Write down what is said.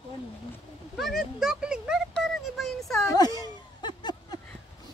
Bakit, Dokling? Bakit parang iba yung sa atin?